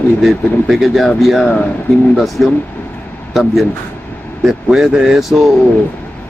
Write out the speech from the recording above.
Y te conté que ya había inundación también. Después de eso,